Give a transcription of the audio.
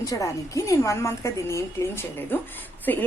ఉంచడానికి నేను 1 మంత్గా దీన్ని ఏం క్లీన్ చేయలేదు. సో.